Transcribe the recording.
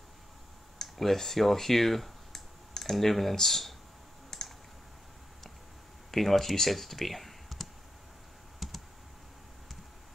with your hue and luminance being what you set it to be.